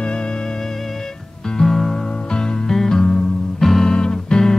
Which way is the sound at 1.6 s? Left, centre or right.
Centre.